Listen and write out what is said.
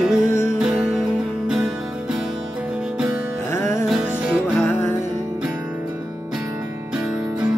Moon so high.